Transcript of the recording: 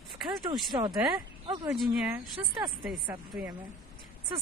W każdą środę o godzinie 16 startujemy. Co